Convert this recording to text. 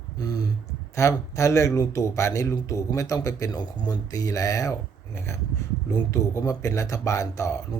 ถ้าเลือกลุงตู่ป่านนี้ลุงตู่ก็ไม่ต้องไปเป็นองคมนตรีแล้วนะครับ ลุงตู่ก็มาเป็นรัฐบาลต่อลุง